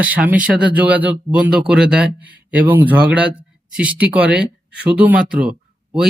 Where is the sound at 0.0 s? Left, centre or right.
Centre.